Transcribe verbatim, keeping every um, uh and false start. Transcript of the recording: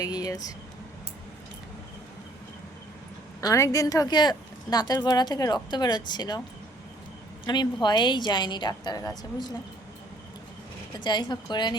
গিয়েছে। অনেক দিন থেকে দাঁতের গোড়া থেকে রক্ত বেরোচ্ছিল, আমি ভয়েই যাইনি ডাক্তারের কাছে, বুঝলে তো। যাই হোক করে।